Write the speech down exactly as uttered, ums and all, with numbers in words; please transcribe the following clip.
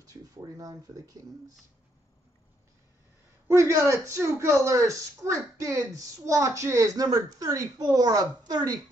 two forty-nine for the Kings. We've got a two-color scripted swatches, number thirty-four of thirty-four.